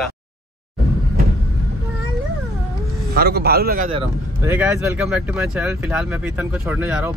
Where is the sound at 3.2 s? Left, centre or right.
Right.